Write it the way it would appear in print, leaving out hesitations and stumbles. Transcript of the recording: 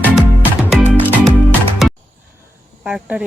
পার্কটার।